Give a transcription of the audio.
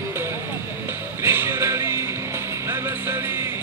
Když je relí, neveselý.